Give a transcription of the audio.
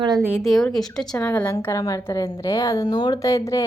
ದೇವ್ರಿಗೆ ಎಷ್ಟು ಚೆನ್ನಾಗಿ ಅಲಂಕಾರ ಮಾಡ್ತಾರೆ ಅಂದರೆ ಅದು ನೋಡ್ತಾ ಇದ್ದರೆ.